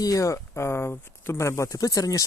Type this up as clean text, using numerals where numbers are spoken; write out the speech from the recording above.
Тут в мене була теплиця раніше.